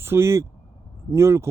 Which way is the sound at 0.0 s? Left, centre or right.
Right.